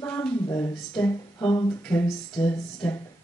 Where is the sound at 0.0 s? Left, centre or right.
Centre.